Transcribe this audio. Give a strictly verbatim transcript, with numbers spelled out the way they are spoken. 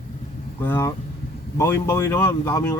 Kaya bawing-bawi naman, ang daming.